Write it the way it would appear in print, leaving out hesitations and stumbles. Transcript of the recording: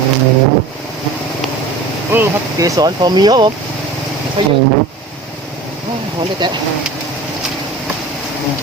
ครับเกสรพอมีครับผม ไม่เยอะ หอมแต่